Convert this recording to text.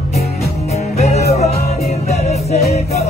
Better run, you better take.